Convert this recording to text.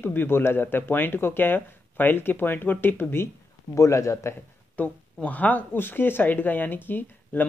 भी बोला जाता है। पॉइंट को क्या है, फाइल के पॉइंट को टिप भी बोला जाता है। तो वहाँ उसके साइड का यानी कि